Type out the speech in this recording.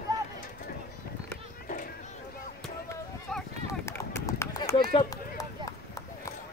Stop, stop.